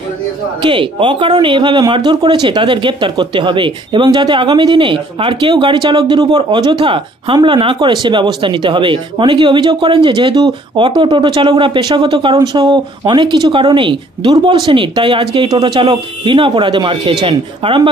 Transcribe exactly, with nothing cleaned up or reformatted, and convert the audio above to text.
কে অকারণে এভাবে মারধর করেছে তাদের গ্রেপ্তার করতে হবে এবং যাতে আগামী দিনে আর কেউ গাড়ি চালকদের উপর অযথা হামলা না করে সে ব্যবস্থা নিতে হবে। অনেকেই অভিযোগ করেন যে যেহেতু অটো টোটো চালকরা পেশাগত কারণসহ অনেক কিছু কারণেই দুর্বল শ্রেণীর, তাই আজকে এই টোটো চালক বিনা অপরাধে মার খেয়েছেন। আরামবাগ।